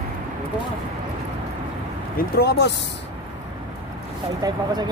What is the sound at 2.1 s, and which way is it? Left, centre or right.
Speech, left.